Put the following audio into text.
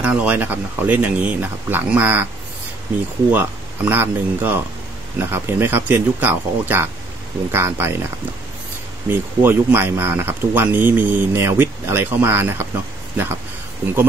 2500นะครับเขาเล่นอย่างนี้นะครับ หลังมา มีขั้วอำนาจหนึ่งก็นะครับ เห็นไหมครับเซียนยุคเก่าเขาออกจากวงการไปนะครับเนาะ มีขั้วยุคใหม่มานะครับ ทุกวันนี้มีแนววิทย์อะไรเข้ามานะครับเนาะนะครับ ผมก็